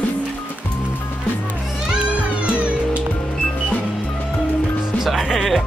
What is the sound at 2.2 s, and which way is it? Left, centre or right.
Music, right.